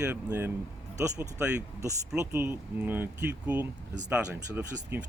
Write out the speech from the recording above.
Doszło tutaj do splotu kilku zdarzeń. Przede wszystkim w